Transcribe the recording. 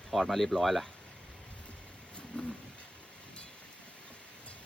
ทอดมาเรียบร้อยละ